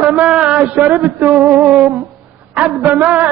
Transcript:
ما شربتم عذب ماء.